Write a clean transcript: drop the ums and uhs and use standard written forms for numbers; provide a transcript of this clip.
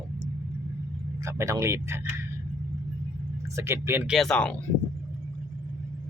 ครับไม่ต้องรีบครับ สะกิดเปลี่ยนเกียร์สอง